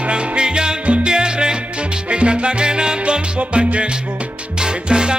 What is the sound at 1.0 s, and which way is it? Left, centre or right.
Salsa music, right.